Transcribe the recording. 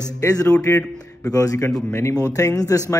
Is rooted because you can do many more things. This might